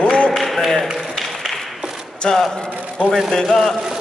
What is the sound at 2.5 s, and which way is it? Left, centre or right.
Speech, left.